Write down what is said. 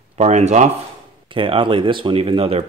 Bar ends off. Okay, oddly this one, even though they're